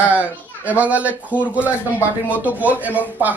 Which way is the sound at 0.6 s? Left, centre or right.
Centre.